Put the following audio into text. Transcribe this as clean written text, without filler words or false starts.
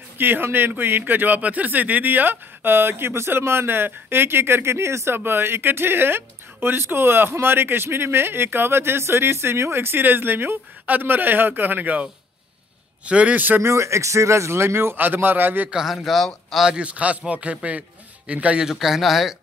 कि हमने इनको ईंट का जवाब पत्थर से दे दिया कि मुसलमान एक एक करके नहीं, सब इकट्ठे हैं। और इसको हमारे कश्मीरी में एक कहावत है, सरी समियो अक्सी रज लमियो अदमराया कहन गाँव। सरी समियो अक्सी रज लमियो अदमा रावे कहन गाँव। आज इस खास मौके पे इनका ये जो कहना है।